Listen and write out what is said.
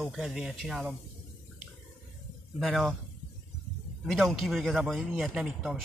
Kedvéért csinálom. Mert a videón kívül igazából én ilyet nem ittam.